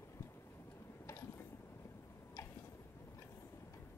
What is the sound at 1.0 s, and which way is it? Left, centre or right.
Mechanisms, left.